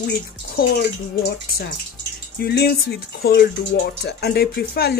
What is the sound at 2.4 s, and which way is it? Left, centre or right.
Speech, left.